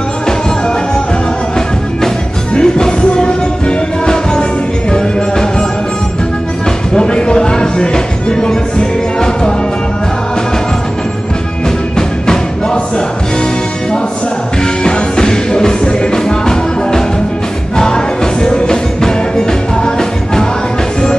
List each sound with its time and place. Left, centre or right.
2.5 s music: centre
7.0 s music: left
14.6 s music: centre